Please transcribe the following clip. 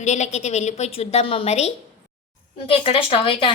వీడియోలోకి అయితే వెళ్ళిపోయి చూద్దామా మరి. ఇంకా ఇక్కడ స్టవ్ అయితే.